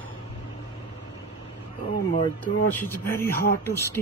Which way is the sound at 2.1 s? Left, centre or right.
Left.